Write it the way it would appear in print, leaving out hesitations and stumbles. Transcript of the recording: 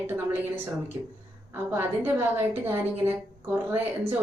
നമ്മളിങ്ങനെ ശ്രമിക്കും. അപ്പോൾ അതിന്റെ ഭാഗമായിട്ട് ഞാനിങ്ങനെ കുറേ എന്ന് വെച്ചാൽ.